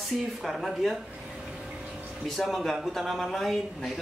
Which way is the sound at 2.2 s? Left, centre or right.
Centre.